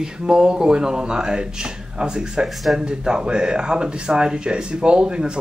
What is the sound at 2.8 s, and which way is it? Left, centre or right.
Speech, right.